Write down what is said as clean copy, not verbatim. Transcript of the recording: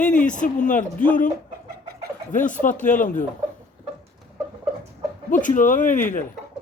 En iyisi bunlar diyorum ve ispatlayalım diyorum. Bu kiloların en iyileri.